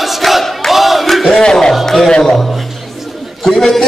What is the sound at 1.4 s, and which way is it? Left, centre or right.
Music, left.